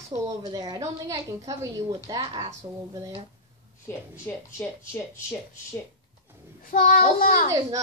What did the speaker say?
Asshole over there. I don't think I can cover you with that asshole over there. Shit, shit, shit, shit, shit, shit. Hopefully there's not.